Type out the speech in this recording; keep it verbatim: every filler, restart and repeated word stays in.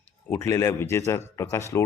उठलेल्या विजेचा प्रकाश लोट.